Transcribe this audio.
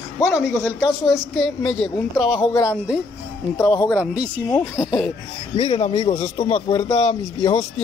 Bueno, amigos, el caso es que me llegó un trabajo grande, un trabajo grandísimo. Miren, amigos, esto me acuerda a mis viejos tiempos.